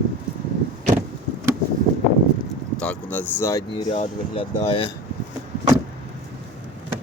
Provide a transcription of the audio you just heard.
Так у нас задній ряд виглядає.